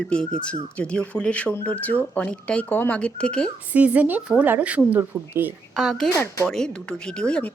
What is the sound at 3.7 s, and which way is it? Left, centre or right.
Speech, centre.